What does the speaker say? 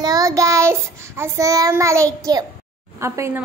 Hello guys, അസ്സലാമു അലൈക്കും. അപ്പോൾ ഇന്ന്.